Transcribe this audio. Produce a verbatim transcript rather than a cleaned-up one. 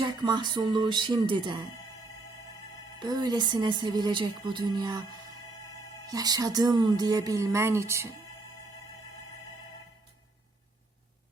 Mahzunluğu şimdiden. Böylesine sevilecek bu dünya, yaşadım diyebilmen için.